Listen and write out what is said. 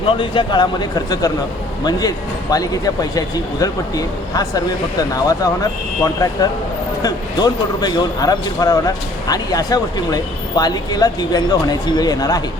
टेक्नॉलॉजीच्या काळामध्ये खर्च करणं म्हणजेच पालिकेच्या पैशाची उधळपट्टी आहे. हा सर्वे फक्त नावाचा होणार, कॉन्ट्रॅक्टर 2 कोटी रुपये घेऊन आरामशीर फरार होणार आणि अशा गोष्टीमुळे पालिकेला दिव्यांग होण्याची वेळ येणार आहे.